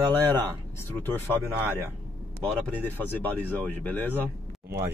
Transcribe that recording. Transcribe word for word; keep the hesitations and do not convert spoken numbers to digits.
Galera, instrutor Fábio na área. Bora aprender a fazer baliza hoje, beleza? Vamos lá.